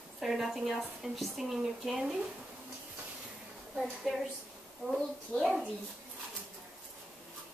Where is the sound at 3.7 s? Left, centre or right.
Centre.